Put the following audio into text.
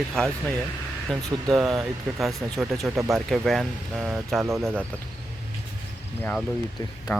खास नाही आहे, पण सुद्धा इतकं खास नाही. छोट्या छोट्या बारक्या व्हॅन चालवल्या जातात. मी आलो इथे काम.